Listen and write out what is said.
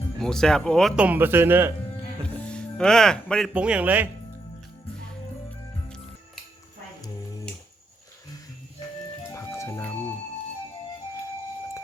หมูแซ่บ โอ้ ต้มไปซื้อเนื้อ เออ บ่ได้ปรุงหยังเลย นี่ ผักใส่น้ำ